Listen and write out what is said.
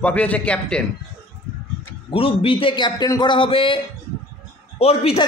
Poppy হচ্ছে captain. Group বিতে captain করা হবে অর্পিতা।